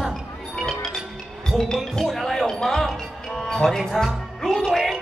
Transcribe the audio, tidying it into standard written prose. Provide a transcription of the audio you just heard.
พวกมึงพูดอะไรออกมา ขอเดชะ รู้ตัวเอง